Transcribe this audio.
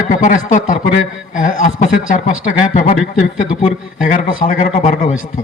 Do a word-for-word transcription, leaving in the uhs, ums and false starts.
Paper আসতো, তারপরে আহ, আশপাশের চার পাঁচটা গায়ে পেপার বিকতে বিকতে দুপুর এগারোটা, সাড়ে এগারোটা, বারোটা বাজতো।